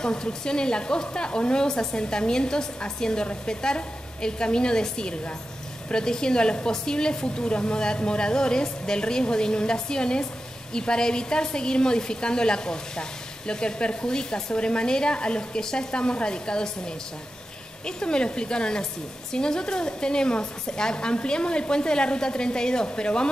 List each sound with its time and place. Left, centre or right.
0.0 s speech: centre